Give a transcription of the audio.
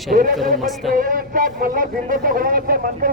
शर्यत करू मस्त. मल्हार.